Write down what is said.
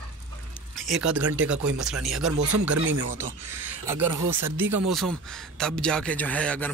एक आध घंटे का कोई मसला नहीं, अगर मौसम गर्मी में हो तो। अगर हो सर्दी का मौसम तब जाके जो है अगर।